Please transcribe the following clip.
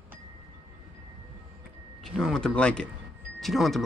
What you doing with the blanket? What you doing with the